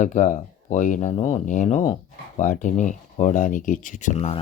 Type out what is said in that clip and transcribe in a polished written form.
పోయినను నేను వాటిని పోవడానికి ఇచ్చుచున్నాను.